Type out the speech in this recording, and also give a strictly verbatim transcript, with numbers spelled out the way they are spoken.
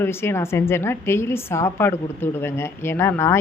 விஷயம் நான் செஞ்சேன்னா, டெய்லி சாப்பாடு கொடுத்து விடுவேங்க. ஏன்னா நான்.